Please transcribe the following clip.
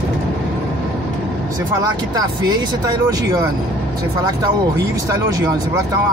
Você falar que tá feio, você tá elogiando. Você falar que tá horrível, você tá elogiando. Você falar que tá uma